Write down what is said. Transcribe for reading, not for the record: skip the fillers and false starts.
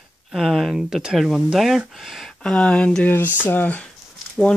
And the third one there. And there's one.